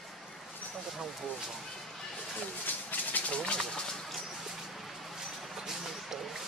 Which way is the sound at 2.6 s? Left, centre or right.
Left.